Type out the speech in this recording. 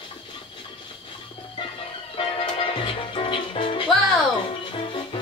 Whoa!